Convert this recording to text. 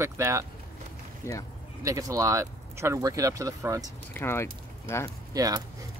Quick that. Yeah. That gets a lot. Try to work it up to the front. It's kind of like that. Yeah.